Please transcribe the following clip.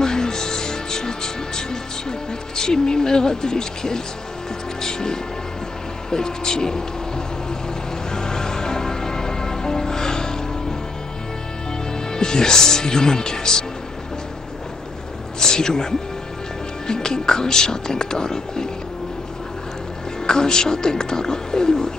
Մհեր, չէ, չէ, չէ, չէ, պետք չի, մի մեղադրիր քեզ, պետք չի, պետք չի։ Ես սիրում եմ քեզ։ Սիրում եմ։ Մենք այնքան շատ ենք տառապել, այնքան շատ ենք տառապել, որ։